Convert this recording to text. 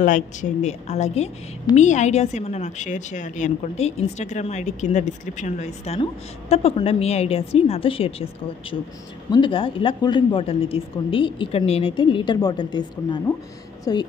Like చేయండి. అలాగే మీ ideas ఏమైనా నాకు షేర్ చేయాలి అనుకుంటే ఇన్స్టాగ్రామ్ ఐడి కింద డిస్క్రిప్షన్లో ఇస్తాను, తప్పకుండా మీ ఐడియాస్ని నాతో షేర్ చేసుకోవచ్చు. ముందుగా ఇలా కూల్ డ్రింక్ బాటిల్ని తీసుకోండి. ఇక్కడ నేనైతే లీటర్ బాటిల్ తీసుకున్నాను. సో